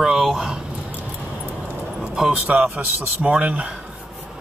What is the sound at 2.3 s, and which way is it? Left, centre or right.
Speech, right.